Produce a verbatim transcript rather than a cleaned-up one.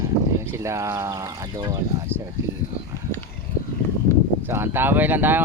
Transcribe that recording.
Ayun sila Ador, uh, Sir Kim. So antabay lang tayo.